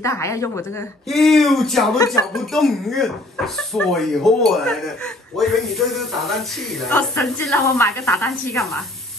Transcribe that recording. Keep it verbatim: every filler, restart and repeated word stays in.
但还要用我这个？哟，搅都搅不动，个水货来的。我以为你这是打蛋器来的。哦，神经了！我买个打蛋器干嘛？